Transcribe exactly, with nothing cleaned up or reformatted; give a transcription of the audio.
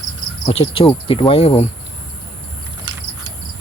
เอาเช็ดชู่ปิดไว้ครับผม